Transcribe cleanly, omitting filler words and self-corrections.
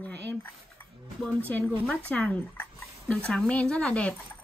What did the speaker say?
Nhà em. Bộ ấm chén gốm Bát Tràng được tráng men rất là đẹp.